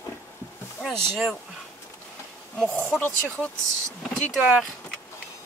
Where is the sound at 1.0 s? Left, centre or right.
Centre.